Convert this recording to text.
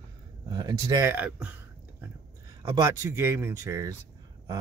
And today I bought two gaming chairs.